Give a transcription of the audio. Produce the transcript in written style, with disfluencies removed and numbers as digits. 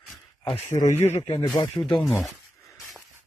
А сироїжок я не бачив давно.